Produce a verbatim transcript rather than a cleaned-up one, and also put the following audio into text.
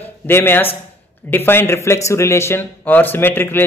They may ask define reflexive relation or symmetric relation.